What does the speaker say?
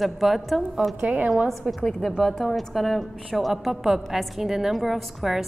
A button, okay, and once we click the button, it's gonna show a pop-up asking the number of squares.